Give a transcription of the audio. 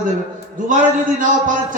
দেবে। দুবারে যদি নাও পারেন।